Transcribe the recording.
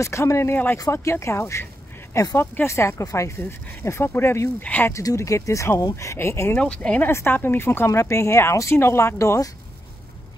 Coming in there like, fuck your couch and fuck your sacrifices and fuck whatever you had to do to get this home. Ain't nothing stopping me from coming up in here. I don't see no locked doors.